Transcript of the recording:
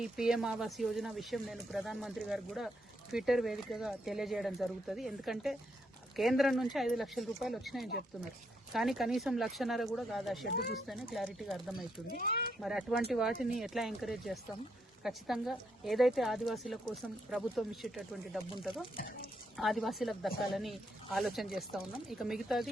ఈ పిఎం ఆవాస్ యోజన విషయం నేను ప్రధానమంత్రి గారు కూడా ట్విట్టర్ వేదికగా తెలియజేయడం జరుగుతుంది. ఎందుకంటే కేంద్రం నుంచి 5 లక్షల రూపాయలు వచ్చినాయని చెప్తున్నారు, కానీ కనీసం 1.5 లక్ష కూడా కాదు. ఆ షెడ్ చూస్తేనే క్లారిటీగా అర్థమవుతుంది. మరి అటువంటి వాటిని ఎట్లా ఎంకరేజ్ చేస్తాము? ఖచ్చితంగా ఏదైతే ఆదివాసీల కోసం ప్రభుత్వం ఇచ్చేటటువంటి డబ్బు ఉంటుందో ఆదివాసీలకు దక్కాలని ఆలోచన చేస్తూ ఉన్నాం. ఇక మిగతాది.